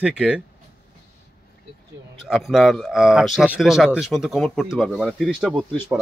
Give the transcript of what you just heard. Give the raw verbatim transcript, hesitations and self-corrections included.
থেকে আপনার সাতত্রিশ আটত্রিশ পর্যন্ত কমট পড়তে পারবে, মানে তিরিশটা বত্রিশ পরা।